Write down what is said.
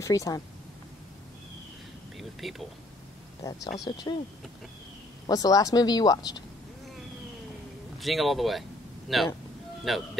Free time? Be with people. That's also true. What's the last movie you watched? Jingle All the Way. No. No.